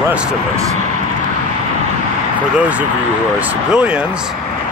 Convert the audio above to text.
Rest of us. For those of you who are civilians,